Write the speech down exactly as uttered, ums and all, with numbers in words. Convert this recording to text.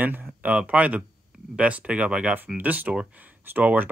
Uh, probably the best pickup I got from this store, Star Wars.